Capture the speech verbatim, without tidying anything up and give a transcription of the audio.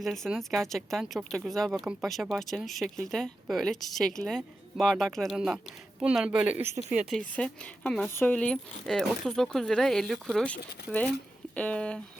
Bilirsiniz. Gerçekten çok da güzel. Bakın Paşabahçe'nin şu şekilde böyle çiçekli bardaklarından. Bunların böyle üçlü fiyatı ise hemen söyleyeyim. otuz dokuz lira elli kuruş ve e,